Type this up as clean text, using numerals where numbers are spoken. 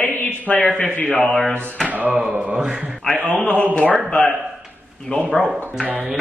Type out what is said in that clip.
Pay each player $50. Oh. I own the whole board, but I'm going broke.